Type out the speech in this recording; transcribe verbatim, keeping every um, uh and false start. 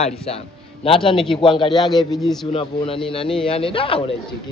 Sana. Na hata nikikuangaliaga hivi jinsi unavyoona nini na nini, yani da unaichekesha.